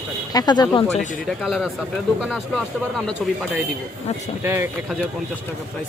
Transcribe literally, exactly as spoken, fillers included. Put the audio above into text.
এক হাজার পঞ্চাশ। এটা কালার আছে, আপনার দোকানে আসলেও আসতে পারেন, আমরা ছবি পাঠিয়ে দিব। আচ্ছা। এটা এক হাজার পঞ্চাশ টাকা প্রাইস।